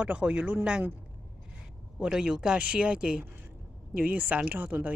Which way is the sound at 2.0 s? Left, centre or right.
Centre.